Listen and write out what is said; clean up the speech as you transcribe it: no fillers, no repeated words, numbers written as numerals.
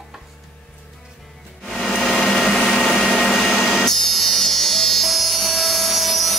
(no speech)